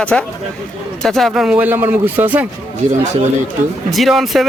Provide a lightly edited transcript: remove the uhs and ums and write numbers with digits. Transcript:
আচ্ছা চাচা, আপনার মোবাইল নাম্বার মুখস্থ আছে? 01782। 017।